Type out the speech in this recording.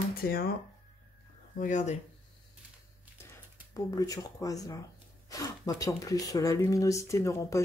21. Regardez. Beau bleu turquoise là. Bah, puis en plus, la luminosité ne rend pas.